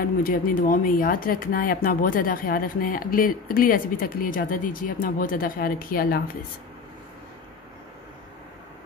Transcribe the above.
और मुझे अपनी दुआओं में याद रखना है, अपना बहुत ज़्यादा ख्याल रखना है। अगली रेसिपी तक के लिए इजाज़त दीजिए, अपना बहुत ज़्यादा ख्याल रखिए। अल्लाह हाफ़िज़।